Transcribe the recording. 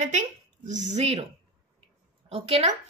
Anything? 0. ఓకేనా?